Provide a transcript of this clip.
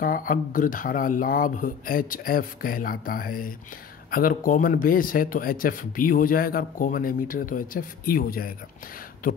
का अग्रधारा लाभ HF कहलाता है। अगर कॉमन बेस है तो HFB हो जाएगा और कॉमन एमीटर है तो HFE हो जाएगा। तो